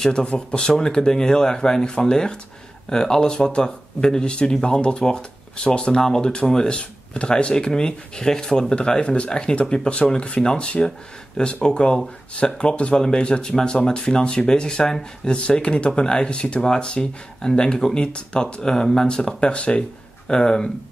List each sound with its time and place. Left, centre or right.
0.0 s speech: left
6.8 s speech: left
10.2 s speech: left
10.5 s speech: left
20.2 s speech: centre